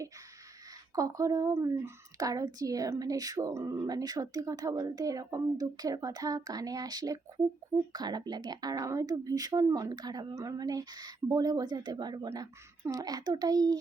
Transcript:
কখনো কারো মানে সত্যি কথা বলতে এরকম দুঃখের কথা কানে আসলে খুব খুব খারাপ লাগে। আর আমার তো ভীষণ মন খারাপ, আমার মানে বলে বোঝাতে পারবো না, এতটাই।